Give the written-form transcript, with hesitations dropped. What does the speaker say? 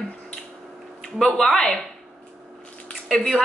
But why? If you